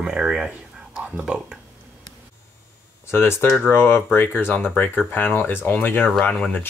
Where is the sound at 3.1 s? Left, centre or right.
Left.